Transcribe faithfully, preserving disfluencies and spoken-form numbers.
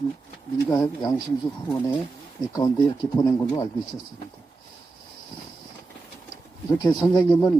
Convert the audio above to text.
민가 양심수 후원회 가운데 이렇게 보낸 걸로 알고 있었습니다. 이렇게 선생님은.